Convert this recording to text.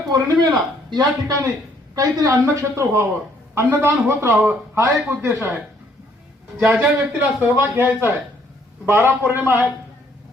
पौर्णिमेला या ठिकाणी काहीतरी अन्नक्षेत्र व्हावं, अन्नदान होत राहावं, हा एक उद्देश आहे. ज्या ज्या व्यक्तीला सहभाग घ्यायचा आहे, 12 पौर्णिमा आहेत.